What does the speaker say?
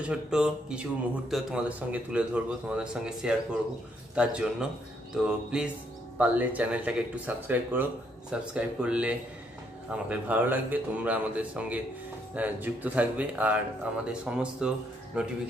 ছোট্ট কিছু মুহূর্ত তোমাদের সঙ্গে তুলে ধরবো, তোমাদের সঙ্গে শেয়ার করব, তার জন্য তো প্লিজ পারলে চ্যানেলটাকে একটু সাবস্ক্রাইব করো। সাবস্ক্রাইব করলে আমাদের ভালো লাগবে, তোমরা আমাদের সঙ্গে যুক্ত থাকবে আর আমাদের সমস্ত নোটিফিকেশন।